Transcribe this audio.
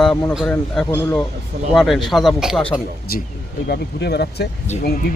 মনে করেন এখন হলো ওয়ার্ডেন সাজাভুক্ত আসামি। জি। এইভাবে ঘুরে বেড়াচ্ছে এবং।